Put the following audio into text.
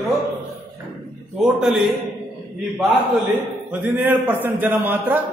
Totally ಈ ಭಾರತದಲ್ಲಿ 17% ಜನ ಮಾತ್ರ.